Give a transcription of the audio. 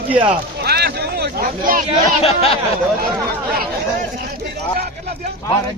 ગયા.